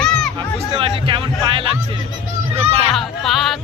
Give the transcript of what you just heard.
আর বুঝতে পারছি কেমন পায়ে লাগছে, পুরো পায়ে। পা।